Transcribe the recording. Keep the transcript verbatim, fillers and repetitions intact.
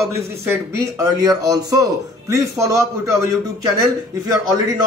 Publish the set B earlier also. Please follow up with our YouTube channel. If you are already not